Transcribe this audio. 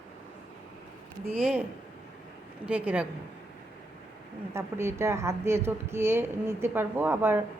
দিয়ে ঢেকে রাখবো। তারপরে এটা হাত দিয়ে চটকিয়ে নিতে পারবো, আবার।